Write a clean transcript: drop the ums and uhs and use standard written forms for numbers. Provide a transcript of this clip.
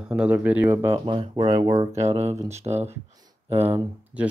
Another video about my where I work out of and stuff. Just